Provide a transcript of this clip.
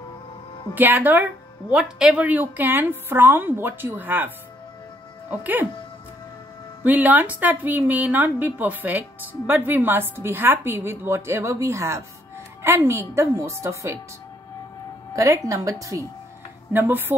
Gather whatever you can from what you have. Okay. We learned that we may not be perfect, but we must be happy with whatever we have and make the most of it. Correct? Number 3. Number 4.